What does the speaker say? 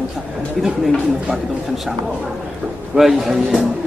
Idinkuna indhihiinaad ku arki doontaan, insha Allah. Waayahay.